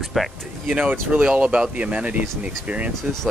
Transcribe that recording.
Expect? You know, it's really all about the amenities and the experiences.